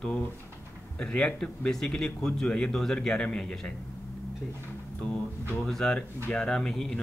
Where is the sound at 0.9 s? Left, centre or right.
Centre.